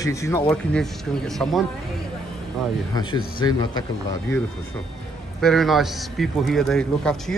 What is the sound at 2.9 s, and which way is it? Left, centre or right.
Speech, centre.